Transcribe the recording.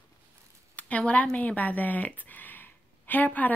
And what I mean by that, hair products.